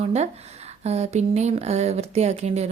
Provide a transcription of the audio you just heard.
കൊണ്ട് പിന്നെയും വൃത്തിയാക്കേണ്ടി വരും.